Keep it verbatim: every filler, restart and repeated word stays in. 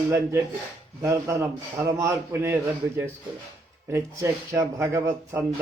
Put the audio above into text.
అని చెప్పి ధర తన తలమార్పునే రద్దు చేసుకున్నాడు. ప్రత్యక్ష భగవత్ సంద.